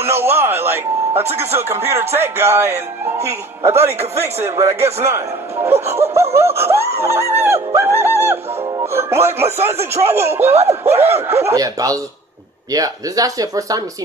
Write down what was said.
Know why. Like, I took it to a computer tech guy, and I thought he could fix it, but I guess not. What? My son's in trouble! Yeah, Bowser. Yeah, this is actually the first time you see.